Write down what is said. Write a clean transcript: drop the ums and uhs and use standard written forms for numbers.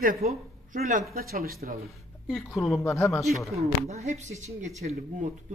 Depo rölantida çalıştıralım. İlk kurulumdan hemen İlk sonra. kurulumda hepsi için geçerli bu mod. Bu.